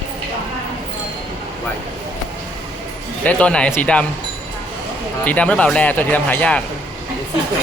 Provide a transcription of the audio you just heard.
ได้ตัวไหนสีดำสีดำหรือเปล่าแลตัวสีดำหายาก